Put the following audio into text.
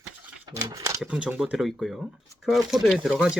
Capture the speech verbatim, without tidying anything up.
뭐 제품 정보 들어있고요. 큐알코드에 들어가지.